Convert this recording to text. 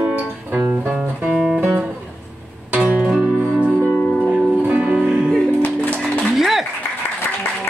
イエー。